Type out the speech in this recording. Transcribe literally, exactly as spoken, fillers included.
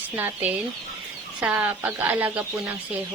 Natin sa pag-aalaga po ng seho.